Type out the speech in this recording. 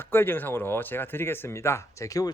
닭걸 영상으로 제가 드리겠습니다. 제 겨울.